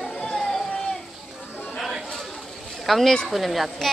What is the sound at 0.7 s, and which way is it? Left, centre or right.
Children playing, centre.